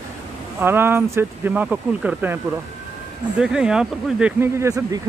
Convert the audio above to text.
आराम से दिमाग को कूल करते हैं पूरा। देख रहे हैं यहाँ पर कुछ देखने की जैसे दिख।